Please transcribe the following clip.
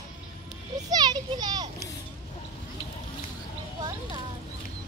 அடிக்கல.